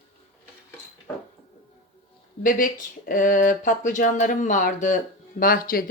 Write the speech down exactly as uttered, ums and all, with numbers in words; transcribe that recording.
Bebek e, patlıcanlarım vardı bahçede.